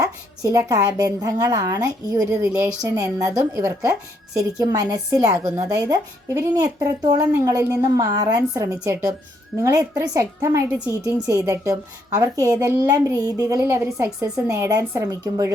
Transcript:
ചില ബന്ധങ്ങളാണ് ഈ ഒരു റിലേഷൻ എന്നതും ഇവർക്ക് ശരിക്കും മനസ്സിലാകുന്നു. അതായത് ഇവരിനി എത്രത്തോളം നിങ്ങളിൽ നിന്ന് മാറാൻ ശ്രമിച്ചിട്ടും, നിങ്ങളെ എത്ര ശക്തമായിട്ട് ചീറ്റിംഗ് ചെയ്തിട്ടും, അവർക്ക് ഏതെല്ലാം രീതികളിൽ അവർ സക്സസ് നേടാൻ ശ്രമിക്കുമ്പോഴും.